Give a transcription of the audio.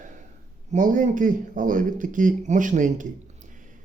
Маленький, але він такий мощненький.